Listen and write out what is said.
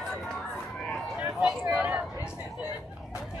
Figure it out.